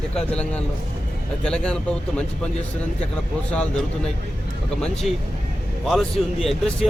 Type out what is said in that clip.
ఎక్కడ తెలంగాణలో? అది తెలంగాణ ప్రభుత్వం మంచి పని చేస్తున్నందుకు అక్కడ ప్రోత్సాహాలు జరుగుతున్నాయి. ఒక మంచి పాలసీ ఉంది. ఇండస్ట్రియల్.